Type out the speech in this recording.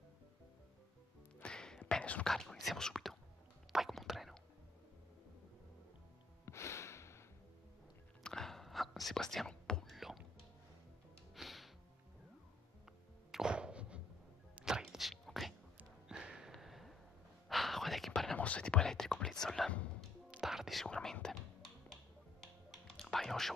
Bene, sono carico, iniziamo subito. Vai come un treno. Ah, Sebastiano Pullo. Oh, 13, ok. Ah, guarda che impari una mossa tipo elettrico, Blizzol. Tardi sicuramente. Vai Osho.